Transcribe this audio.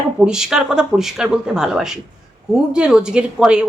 পরিষ্কার কথা পরিষ্কার বলতে ভালোবাসি। খুব যে রোজগের করে।